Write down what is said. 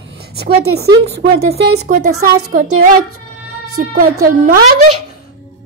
55, 56, 57, 58, 59.